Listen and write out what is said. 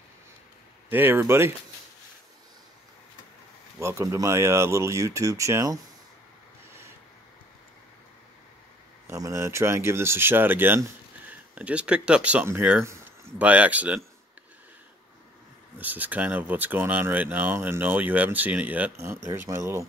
Hey everybody, welcome to my little YouTube channel. I'm going to try and give this a shot again. I just picked up something here by accident. This is kind of what's going on right now, and no, you haven't seen it yet. Oh, there's my little